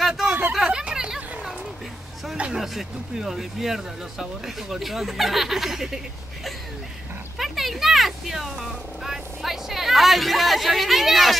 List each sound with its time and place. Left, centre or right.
0.0 s hubbub: centre
0.5 s a sound: centre
2.6 s speech: centre
7.3 s speech: centre